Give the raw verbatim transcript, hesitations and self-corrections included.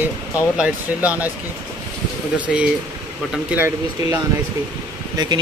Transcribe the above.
Power light still on है इसकी, उधर से ये बटन की लाइट भी स्टिल ऑन है इसकी, लेकिन।